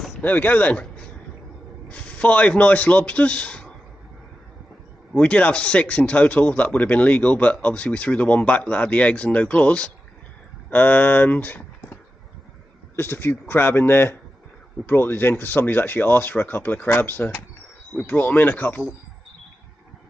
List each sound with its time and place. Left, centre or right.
0.2 s speech: left
1.9 s a man's voice: centre
5.1 s speech: centre